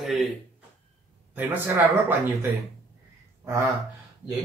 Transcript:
Thì nó sẽ ra rất là nhiều tiền. Vậy.